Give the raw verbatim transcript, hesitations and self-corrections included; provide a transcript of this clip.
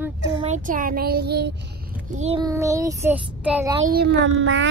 To my channel. ये ये मेरी सिस्टर है, ये मम्मा।